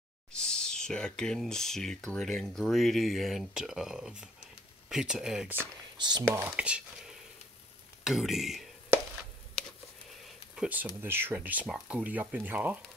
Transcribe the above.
Second secret ingredient of pizza eggs, smoked Gouda. Put some of this shredded smoked Gouda up in here.